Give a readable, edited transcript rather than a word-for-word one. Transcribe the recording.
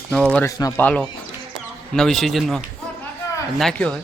નવા વર્ષનો પાલો નવી સિઝનનો નાખ્યો હોય.